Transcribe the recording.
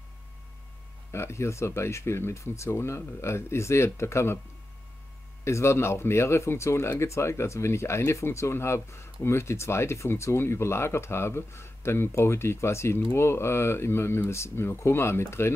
Ja, hier ist ein Beispiel mit Funktionen. Ihr seht, da kann man, es werden auch mehrere Funktionen angezeigt. Also wenn ich eine Funktion habe und möchte die zweite Funktion überlagert haben, dann brauche ich die quasi nur mit einem Komma mit trennen.